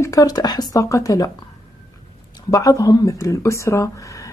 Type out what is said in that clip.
الكرت أحس طاقته لا، بعضهم مثل الأسرة.